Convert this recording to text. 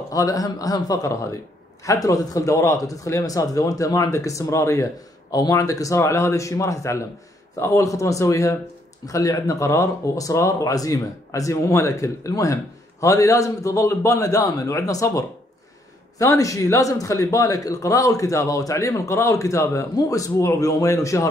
هذا اهم فقره هذه. حتى لو تدخل دورات وتدخل يم أساتذة وانت ما عندك استمرارية أو ما عندك إصرار على هذا الشيء ما راح تتعلم. فاول خطوة نسويها نخلي عندنا قرار وإصرار وعزيمة، عزيمة مو مال اكل، المهم هذه لازم تظل ببالنا دائما وعندنا صبر. ثاني شيء لازم تخلي ببالك القراءة والكتابة أو تعليم القراءة والكتابة مو بأسبوع وبيومين وشهر.